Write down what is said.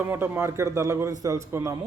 Tomato market ధరల గురించి తెలుసుకుందాము.